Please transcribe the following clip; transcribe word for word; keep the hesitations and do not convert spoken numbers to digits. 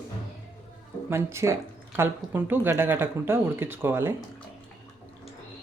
మంచిగా కలుపుకుంటూ గడ్డగట్టకుండా ఉడికించుకోవాలి.